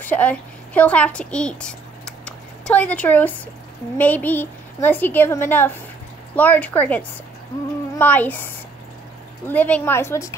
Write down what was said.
He'll have to eat. Tell you the truth, maybe, unless you give him enough large crickets, mice, living mice, which is